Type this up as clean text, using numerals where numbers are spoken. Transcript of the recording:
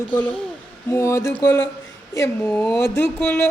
ખોલો, મોઢું ખોલો, એ મોઢું ખોલો.